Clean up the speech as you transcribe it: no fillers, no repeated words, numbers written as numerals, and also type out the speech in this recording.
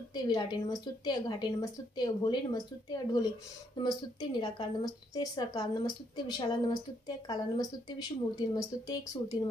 विराटे नमस्तुते अघाटे नमस्तुते अभोले नमस्तुते अढोले नमस्तुते निराकार नमस्तुते साकार नमस्तुते विशाला नमस्तुते काला नमस्तुते विश्वमूर्ति नमस्तुते एक सूर्ति।